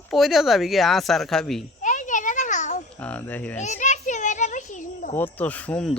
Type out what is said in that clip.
পইরা যাবি কি আচার খাবি? এই যে এটা দেখাও। হ্যাঁ, দেখি। এটা বেশি সুন্দর। কত সুন্দর।